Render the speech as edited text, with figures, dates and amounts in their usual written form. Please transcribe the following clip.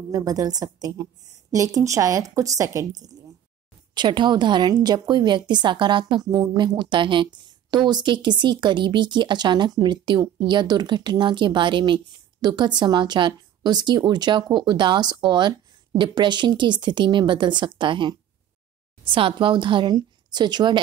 में बदल सकते हैं, लेकिन शायद कुछ सेकंड के लिए। छठा उदाहरण, जब कोई व्यक्ति सकारात्मक मूड में होता है तो उसके किसी करीबी की अचानक मृत्यु या दुर्घटना के बारे में दुखद समाचार उसकी ऊर्जा को उदास और डिप्रेशन की स्थिति में बदल सकता है। सातवां उदाहरण, स्विचवर्ड।